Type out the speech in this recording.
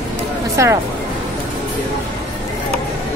Masarap.